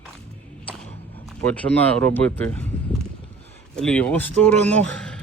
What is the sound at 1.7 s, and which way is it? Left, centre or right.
Speech, left.